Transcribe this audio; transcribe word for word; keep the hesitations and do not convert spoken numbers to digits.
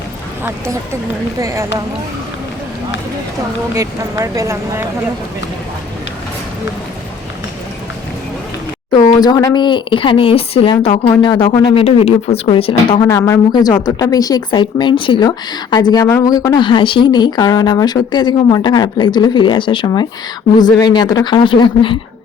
হাঁটতে হাঁটতে ঘুম পেয়ে গেল আমার, তবুও গেট নাম্বার পেলাম না এখনো। তো যখন আমি এখানে এসেছিলাম তখন তখন আমি একটা ভিডিও পোস্ট করেছিলাম, তখন আমার মুখে যতটা বেশি এক্সাইটমেন্ট ছিল, আজকে আমার মুখে কোনো হাসি নেই, কারণ আমার সত্যি আজকে খুব মনটা খারাপ লাগছিল ফিরে আসার সময়, বুঝতে পারিনি এতটা খারাপ লাগবে।